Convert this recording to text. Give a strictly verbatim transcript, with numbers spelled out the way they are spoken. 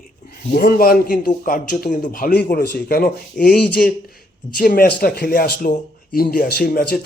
মোহনবাগান কিন্তু কার্যত কিন্তু ভালোই করেছে। কেন এই যে যে ম্যাচটা খেলে আসলো ইন্ডিয়া, সেই ম্যাচে।